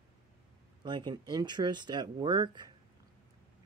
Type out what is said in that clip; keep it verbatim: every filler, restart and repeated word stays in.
Like an interest at work.